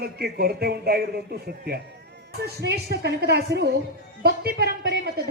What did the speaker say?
ಕೊರತೆ ಉಂಟಾಗಿರೋದಂತೂ ಸತ್ಯ. ಶ್ರೇಷ್ಠ ಕನಕದಾಸರು ಭಕ್ತಿ ಪರಂಪರೆ ಮತ್ತು.